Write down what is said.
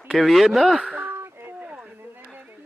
Qué bien, ¿no?